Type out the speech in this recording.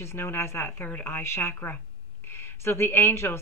Is known as that third eye chakra. So the angels,